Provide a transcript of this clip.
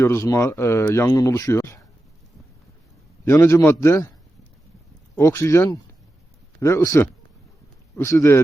Yangın oluşuyor. Yanıcı madde, oksijen ve ısı. Isı değeri.